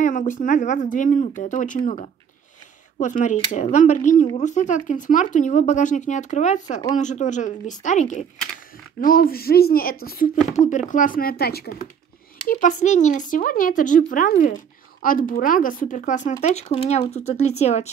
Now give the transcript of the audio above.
Я могу снимать 22 минуты, это очень много. Вот, смотрите, Lamborghini Urus, это от Kinsmart, у него багажник не открывается, он уже тоже весь старенький. Но в жизни это супер-пупер классная тачка. И последний на сегодня это Jeep Wrangler от Бураго, супер классная тачка. У меня вот тут отлетела.